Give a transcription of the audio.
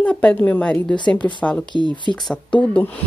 Na pele do meu marido eu sempre falo que fixa tudo.